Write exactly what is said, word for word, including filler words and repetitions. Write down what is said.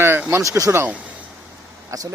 মানুষকে শোনাও। আসলে।